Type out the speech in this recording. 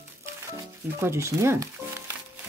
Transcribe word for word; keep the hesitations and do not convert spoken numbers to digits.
묶어주시면.